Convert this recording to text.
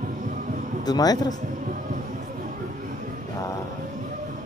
¿Tus maestros? Ah.